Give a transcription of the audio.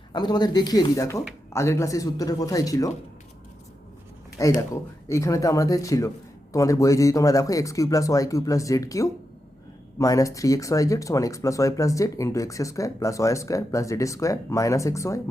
আমি তোমাদের দেখিয়ে দিই, দেখো আগের ক্লাসে সূত্রটা কোথায় ছিল। এই দেখো, এইখানে তো আমাদের ছিল। তোমাদের বইয়ে যদি তোমরা দেখো, x cube plus y cube plus z cube minus three x y z সমান x plus y plus z into x square plus y square plus z square minus x y।